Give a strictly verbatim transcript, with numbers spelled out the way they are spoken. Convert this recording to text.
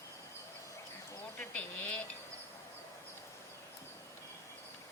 போட்டுட்டு.